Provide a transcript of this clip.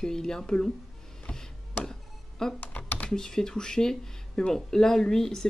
Qu'il est un peu long. Voilà. Hop, je me suis fait toucher. Mais bon, là, lui, il s'est